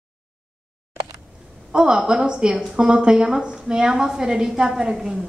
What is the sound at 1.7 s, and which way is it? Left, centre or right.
A woman's voice, right.